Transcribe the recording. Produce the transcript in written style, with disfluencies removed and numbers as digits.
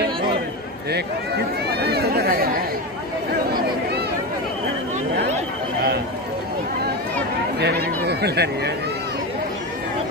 देख।